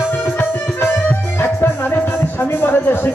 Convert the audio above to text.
একটা নারীর যদি স্বামী মারা যায়, সে